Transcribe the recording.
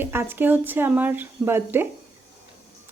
আজকে হচ্ছে আমার বার্থডে।